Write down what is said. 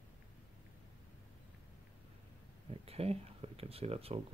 Okay, so you can see that's all good.